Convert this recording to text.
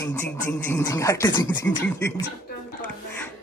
ঝিং ঝিং ঝিং ঝিং ঝিং, আরেকটা ঝিং ঝিং ঝিং ঝিং।